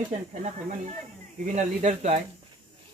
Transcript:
Khaina phaimani bibhinno leaders bai.